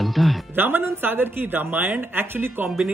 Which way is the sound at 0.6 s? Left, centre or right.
Right.